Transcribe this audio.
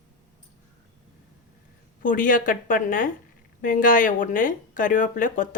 பொடியாக கட் பண்ண வெங்காயம் 1, கருவேப்பிலை,